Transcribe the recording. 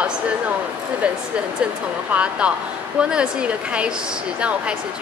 老师的那种日本式很正统的花道。不过那个是一个开始，让我开始。